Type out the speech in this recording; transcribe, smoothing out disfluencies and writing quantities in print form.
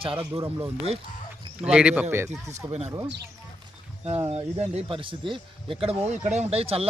చాలా దూరంలో ఉంది. లేడీ పప్పి అది. తీసుకుపోయినారు. ఇదండి పరిస్థితి. ఎక్కడ పోవు, ఇక్కడే ఉంటాయి. చల్ల.